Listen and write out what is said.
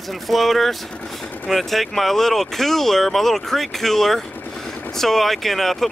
And floaters. I'm gonna take my little cooler, my little creek cooler, so I can put